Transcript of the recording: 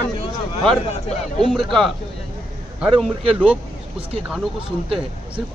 हर उम्र के लोग उसके गानों को सुनते हैं। सिर्फ।